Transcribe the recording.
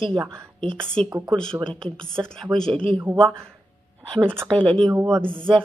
يكسيك وكلشي، ولكن بزاف د الحوايج عليه هو، حمل ثقيل عليه هو بزاف.